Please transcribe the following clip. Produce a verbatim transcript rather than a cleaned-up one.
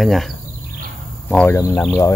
Cả nhà. Mồi là mình làm rồi.